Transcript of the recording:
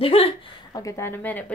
I'll get that in a minute. But